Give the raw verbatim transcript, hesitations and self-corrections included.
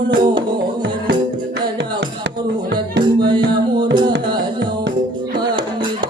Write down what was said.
Anak.